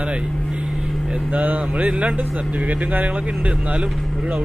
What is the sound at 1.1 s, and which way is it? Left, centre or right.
Speech, right.